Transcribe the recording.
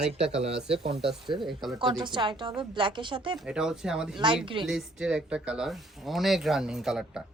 আরেকটা কালার আছে কন্ট্রাস্টের, এই কালারটা কন্ট্রাস্ট আরেকটা হবে ব্ল্যাক এর সাথে। এটা হচ্ছে আমাদের hit light green. লিস্টের একটা কালার, অনেক রানিং কালারটা।